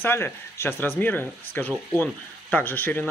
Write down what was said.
Сейчас размеры скажу. Он также ширина.